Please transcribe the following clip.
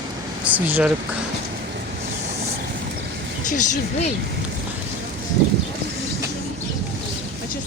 Свіжа рибка. Чи живий? А чи